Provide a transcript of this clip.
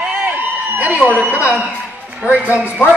Any order, come on. Here he comes, Mark.